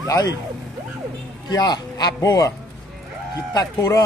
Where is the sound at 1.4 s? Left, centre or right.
Left.